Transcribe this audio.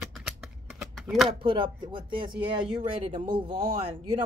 You have put up with this. Yeah, you're ready to move on. You